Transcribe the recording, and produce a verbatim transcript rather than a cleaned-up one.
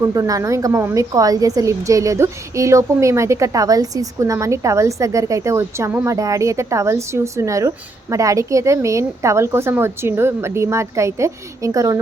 అనుకుంటున్నాను. ఇంకా మా మమ్మీకి కాల్ చేసి లిఫ్ట్ చేయలేదు. ఈ లోపు మేమైతే ఇక్కడ టవల్స్ తీసుకుందామని టవల్స్ దగ్గరికి అయితే వచ్చాము. మా డాడీ అయితే టవల్స్ చూస్తున్నారు. మా డాడీకి అయితే మెయిన్ టవల్ కోసం వచ్చిండు డిమార్ట్కి అయితే. ఇంకా రెండు.